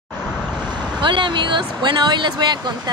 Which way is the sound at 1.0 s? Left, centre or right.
Right.